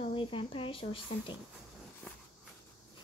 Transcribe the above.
Away vampires or something.